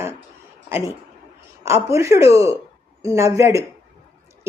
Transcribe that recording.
అని. ఆ పురుషుడు నవ్వాడు.